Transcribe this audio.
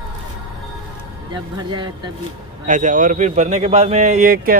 जब भर जाएगा तब। अच्छा, और फिर भरने के बाद में ये क्या?